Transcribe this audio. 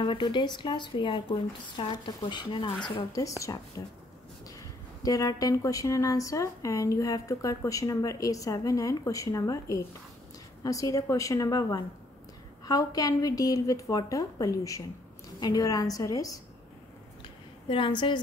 Our today's class we are going to start the question and answer of this chapter. There are 10 question and answer and you have to cut question number 8, 7 and question number 8. Now see the question number 1. How can we deal with water pollution? And your answer is